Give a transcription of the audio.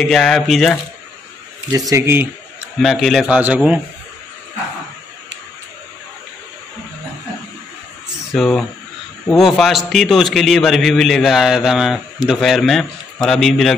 क्या है पिज़्ज़ा, जिससे कि मैं अकेले खा सकूं। सो वो फास्ट थी तो उसके लिए बर्फ़ी भी लेकर आया था मैं दोपहर में, और अभी भी।